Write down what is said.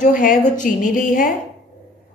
जो है वो चीनी ली है।